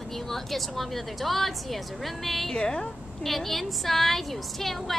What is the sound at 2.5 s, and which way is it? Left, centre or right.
Speech, centre.